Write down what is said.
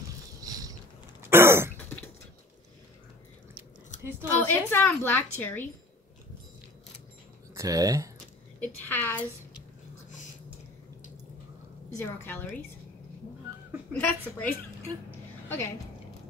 Tastes delicious. Oh, it's black cherry. Okay. It has 0 calories. That's surprising. Okay.